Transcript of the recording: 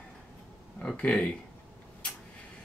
Okay.